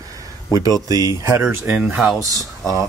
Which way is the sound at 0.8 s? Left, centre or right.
Right.